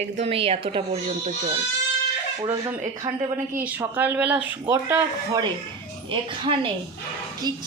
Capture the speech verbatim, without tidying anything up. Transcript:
একদম এই এতটা পর্যন্ত জল পুরো একদম এখানটা, মানে কি সকালবেলা গোটা ঘরে এখানে কি।